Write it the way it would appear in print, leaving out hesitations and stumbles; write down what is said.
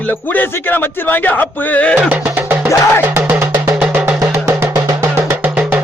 இல்ல கூடிய சீக்கிரம் வச்சிருவாங்க ஆப்பு. டேய்.